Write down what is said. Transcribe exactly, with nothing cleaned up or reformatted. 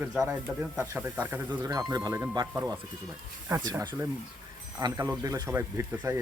যারা এটা দেন তার সাথে তার কাছে যোগাযোগ করে আপনার ভালো, এখানে বাটপারও আছে কিছু ভাই। আচ্ছা। আসলে আনকা লোক দেখলে সবাই ভিড়তে চায়।